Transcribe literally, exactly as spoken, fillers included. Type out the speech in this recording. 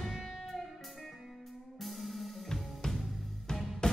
(no speech)